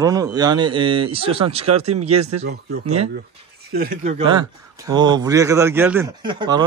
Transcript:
Onu yani istiyorsan çıkartayım bir gezdir. Yok yok. Niye? Abi yok. Gerek yok abi. Ha? Oo, buraya kadar geldin. Baron.